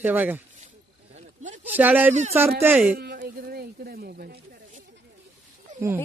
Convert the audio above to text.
हे बघा, शाळा बी चारते. इकडे मोबाईल.